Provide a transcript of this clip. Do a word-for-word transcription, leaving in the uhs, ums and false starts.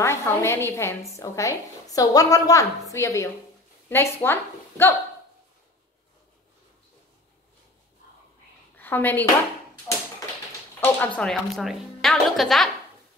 Right, how many pens? Okay. So one, one, one, three of you. Next one, go. How many what? Oh, I'm sorry, I'm sorry. Now look at that.